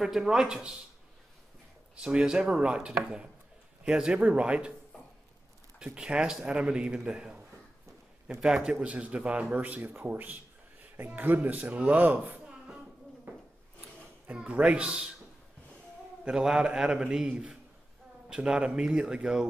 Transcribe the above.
And righteous. So he has every right to do that. He has every right to cast Adam and Eve into hell. In fact, it was his divine mercy, of course, and goodness and love and grace that allowed Adam and Eve to not immediately go.